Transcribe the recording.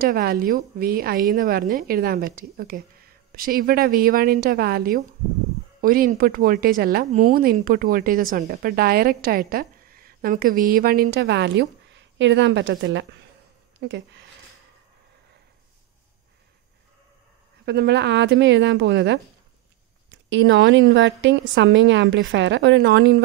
Value VI എന്ന് പറഞ്ഞ് എഴുതാൻ പറ്റി. ഓക്കെ, പക്ഷേ ഇവിടെ V1-ന്റെ വാല്യൂ ഒരു ഇൻപുട്ട് വോൾട്ടേജ് അല്ല, മൂന്ന് ഇൻപുട്ട് വോൾട്ടേജസ് ഉണ്ട്. അപ്പോൾ ഡയറക്റ്റായിട്ട് നമുക്ക് V1-ന്റെ വാല്യൂ എഴുതാൻ പറ്റത്തില്ല. ഓക്കെ, അപ്പോൾ നമ്മൾ ആദ്യമേ എഴുതാൻ പോകുന്നത് ഈ non inverting summing amplifier ഒരു നോൺ